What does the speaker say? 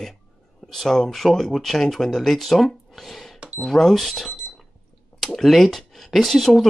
So I'm sure it will change when the lid's on. Roast, lid. This is all the